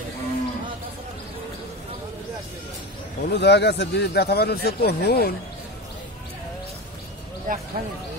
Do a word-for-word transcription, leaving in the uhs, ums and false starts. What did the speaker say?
হলুদ হয়ে গেছে, ব্যথা মানুষে কহুন।